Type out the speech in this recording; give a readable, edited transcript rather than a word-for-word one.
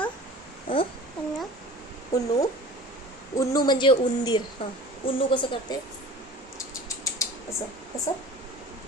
हं? उन्नू, उन्नू म्हणजे उंदीर. हां, उन्नू कसं करते? असं कसं?